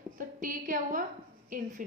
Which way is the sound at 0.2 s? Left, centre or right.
Right.